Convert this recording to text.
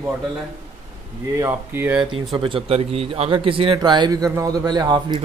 Bottle है, ये आपकी है 375 की। अगर किसी ने ट्राई भी करना हो तो पहले हाफ लीटर।